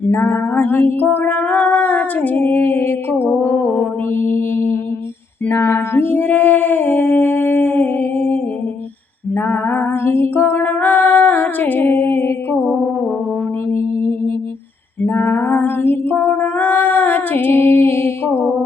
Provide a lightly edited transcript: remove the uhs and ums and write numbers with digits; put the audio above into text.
नाही कोणाचे कोणी नाही रे, नाही कोणाचे कोणी, नाही कोणाचे.